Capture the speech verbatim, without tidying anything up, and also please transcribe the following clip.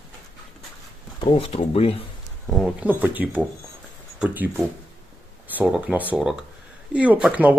Профтруби. От, ну, по типу, по типу сорок на сорок. І отак на.